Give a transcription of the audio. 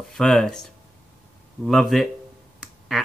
First. Loved it.